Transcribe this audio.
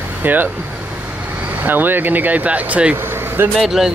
Yep. And we're going to go back to the Midlands.